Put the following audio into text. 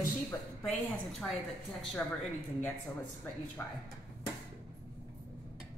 But Bay hasn't tried the texture of or anything yet, so let's let you try.